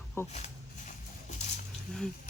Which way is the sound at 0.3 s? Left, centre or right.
Centre.